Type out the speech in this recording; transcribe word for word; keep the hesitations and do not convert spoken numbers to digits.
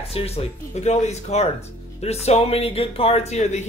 Seriously, look at all these cards. There's so many good cards here. The